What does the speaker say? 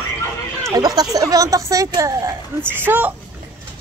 ايوا تخصيت نسكسو.